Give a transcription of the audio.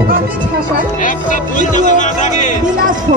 Akij Hasan, Vilas.